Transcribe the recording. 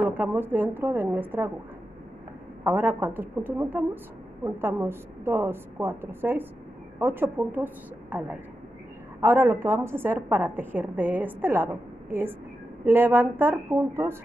Colocamos dentro de nuestra aguja. Ahora, ¿cuántos puntos montamos? Montamos 2, 4, 6, 8 puntos al aire. Ahora lo que vamos a hacer para tejer de este lado es levantar puntos.